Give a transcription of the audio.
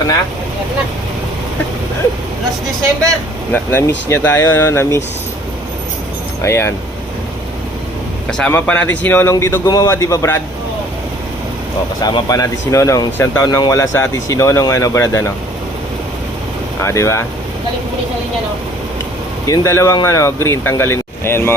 Na? Last December. Na-miss niya tayo, no? Na-miss. Ayan. Kasama pa natin si Nonong dito gumawa, di ba, Brad? Oh, kasama pa natin si Nonong. Isang taon nang wala sa atin si Nonong, ano, Brad, ano? Ah, di ba? Galing mo sa linya, no? Yung dalawang ano, green, tanggalin. Ayan, mga